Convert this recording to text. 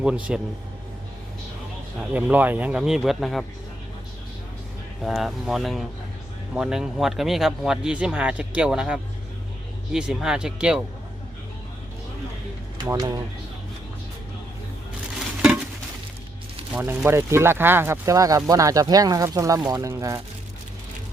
วุ้นเส้น เอ็มร้อยยังก็มีเบิดนะครับ หมอหนึ่ง หมอหนึ่งหวดก็มีครับหวด25เชคเกลนะครับ25เชคเกล หมอหนึ่ง หมอหนึ่งบ่ได้ติดราคาครับ แต่ว่ากับบ่น่าจะแพงนะครับสำหรับหมอหนึ่งครับ